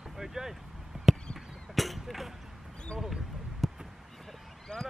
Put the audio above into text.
Wait, Jay. Oh. No.